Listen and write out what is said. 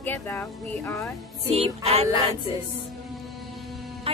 Together we are Team Atlantis.